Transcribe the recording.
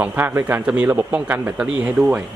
2 ภาคด้วยกันจะมีระบบป้องกันแบตเตอรี่ให้ด้วย